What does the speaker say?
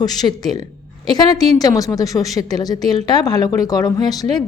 সর্ষের তেল। এখানে 3 চামচ মতো সর্ষের তেল আছে। তেলটা ভালো করে গরম হয়ে আসলে।